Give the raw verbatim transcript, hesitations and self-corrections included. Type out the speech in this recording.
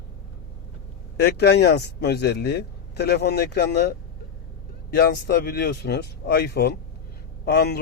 Ekran yansıtma özelliği. Telefonun ekranını yansıtabiliyorsunuz. iPhone, Android.